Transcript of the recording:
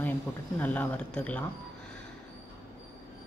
போட்டுட்டு நல்லா வறுத்துக்கலாம்.